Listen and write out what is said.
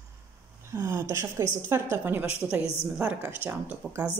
Ta szafka jest otwarta, ponieważ tutaj jest zmywarka, chciałam to pokazać.